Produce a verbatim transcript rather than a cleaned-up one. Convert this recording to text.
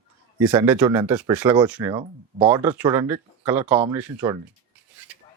ఈ సండే చూడండి ఎంత స్పెషల్గా వచ్చినాయో. బార్డర్స్ చూడండి, కలర్ కాంబినేషన్ చూడండి.